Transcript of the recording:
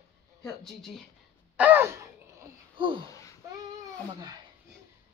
Help Gigi. Ah! Whew. Oh my God.